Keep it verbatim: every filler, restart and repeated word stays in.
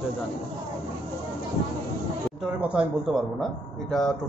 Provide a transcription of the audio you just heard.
জানি। সেন্টারের কথা আমি বলতে পারবো না, এটা।